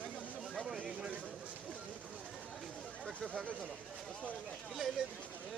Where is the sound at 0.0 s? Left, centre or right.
Left.